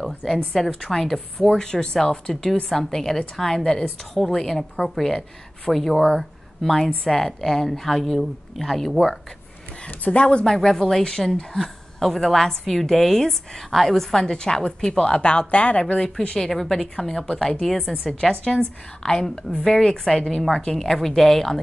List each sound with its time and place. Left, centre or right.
0.0 s a woman's voice: centre
9.8 s speech: left
10.5 s a woman's voice: centre
15.5 s speech: left
16.0 s speech: centre
16.4 s a woman's voice: centre
18.3 s a woman's voice: centre